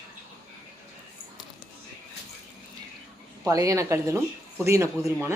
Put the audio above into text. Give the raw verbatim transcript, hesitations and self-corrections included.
பழையன கழிதலும் புதியன புகுதலுமான.